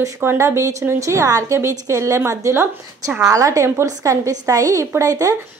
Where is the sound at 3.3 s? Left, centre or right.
Right.